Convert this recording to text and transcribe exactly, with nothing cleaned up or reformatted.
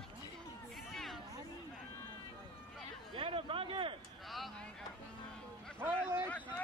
Get him, back here. Carly!